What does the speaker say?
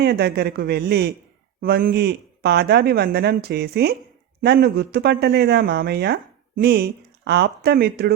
దగ్గరకు వెళ్ళి వంగి పాదాభివందనం చేసి, నన్ను గుర్తుపట్టలేదా మామయ్య? నీ ఆప్తమిత్రుడు.